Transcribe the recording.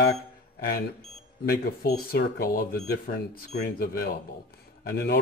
Back and make a full circle of the different screens available. And in order